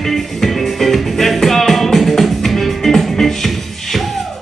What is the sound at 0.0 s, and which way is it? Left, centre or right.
Music, centre.